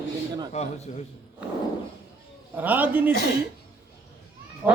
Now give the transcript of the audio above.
রাজনীতি।